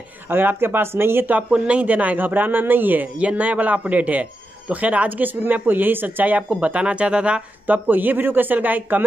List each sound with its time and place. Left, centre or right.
0.3 s speech: right
1.5 s a man's voice: right
3.2 s a man's voice: right
7.6 s a man's voice: right